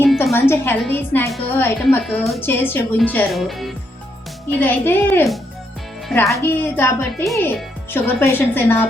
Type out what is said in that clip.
ఇంత మంచి healthy snack item మాకు చేసి చూపించారు. ఇదైతే రాగి కాబట్టి షుగర్ పేషెంట్స్ అయినా,